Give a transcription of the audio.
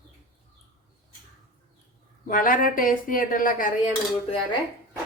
വളരെ ടേസ്റ്റി ആയിട്ടുള്ള കറിയാണ് കൂട്ടുകാരെ.